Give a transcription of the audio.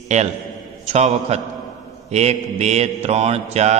L 6 વખત. 1, 2, 3, 4.